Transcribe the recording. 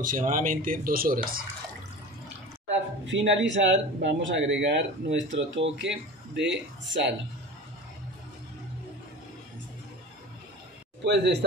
Aproximadamente 2 horas. Para finalizar, vamos a agregar nuestro toque de sal. Después de esta